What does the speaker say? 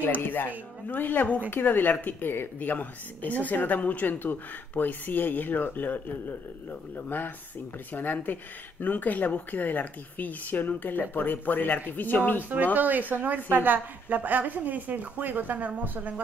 Claridad. Sí. No es la búsqueda del artificio, digamos, eso se nota mucho en tu poesía y es lo más impresionante. Nunca es la búsqueda del artificio, nunca es por el artificio mismo. Sobre todo eso, no a veces me dicen el juego tan hermoso, el lenguaje.